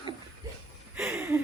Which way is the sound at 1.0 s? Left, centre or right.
Centre.